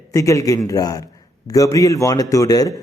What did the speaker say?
திகழ்கின்றார். கப்ரியேல் வானதூதர்.